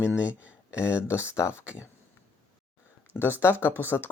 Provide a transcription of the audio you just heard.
Доставки. Доставка посадкового.